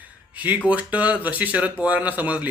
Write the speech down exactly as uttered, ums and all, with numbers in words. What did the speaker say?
ही गोष्ट जशी शरद पवारांना समजली.